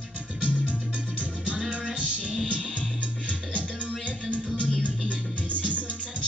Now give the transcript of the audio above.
Don't wanna rush it. Let the rhythm pull you in. This is so touching.